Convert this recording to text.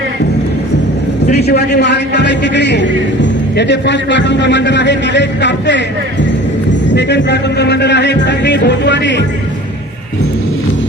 श्री शिवाजी महाविद्यालय चिखली येथे first platoon commander आहे Nilesh Kapse. Second platoon commander आहे तन्वी भोजवानी.